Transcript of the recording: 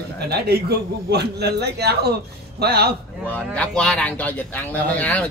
Hồi nãy đi quên lên lấy cái áo phải không? Quên gấp quá đang cho vịt ăn nó mấy áo.